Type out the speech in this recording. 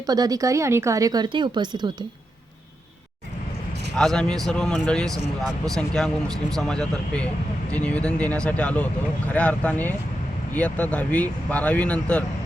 पदाधिकारी आणि कार्यकर्ते उपस्थित होते. आज आम्ही सर्व मंडळी अल्पसंख्याक व मुस्लिम समाजातर्फे जे निवेदन देण्यासाठी आलो होतो, खऱ्या अर्थाने इयत्ता 10वी 12वीनंतर.